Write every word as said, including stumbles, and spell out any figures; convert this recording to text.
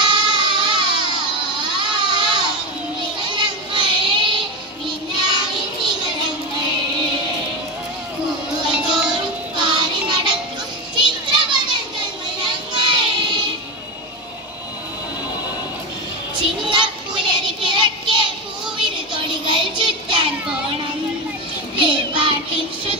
തുമ്പികൾ ഞങ്ങൾ, മിന്നാമിന്നികൾ ഞങ്ങൾ, കൂവതോറും പാറി നടക്കും ചിത്രപതംഗങ്ങൾ ഞങ്ങൾ. ചിങ്ങപ്പുലരി പിറക്കെ പൂവിന് തൊടികൾ ചുറ്റാൻ പോണം. പാട്ടിൻ.